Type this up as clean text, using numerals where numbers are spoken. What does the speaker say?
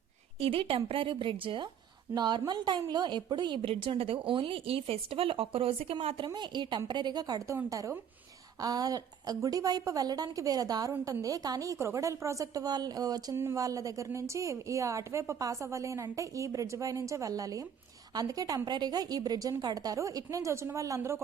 ఇది temporary bridge. Normal టైంలో ఎప్పుడు ఈ బ్రిడ్జ్ ఉండదు. ఓన్లీ ఈ ఫెస్టివల్ ఒక్క రోజుకి మాత్రమే ఈ టెంపరీగా కడుతూ ఉంటారు. గుడి వైపు వెళ్ళడానికి వేరే దారి ఉంటుంది, కానీ ఈ క్రొకోడైల్ ప్రాజెక్ట్ వాళ్ళు వచ్చిన వాళ్ళ దగ్గర నుంచి ఈ అటువైపు పాస్ అవ్వాలి అని అంటే ఈ బ్రిడ్జ్ పై నుంచే వెళ్ళాలి. అందుకే టెంపరీగా ఈ బ్రిడ్జ్ని కడతారు. ఇటు నుంచి వచ్చిన వాళ్ళందరూ.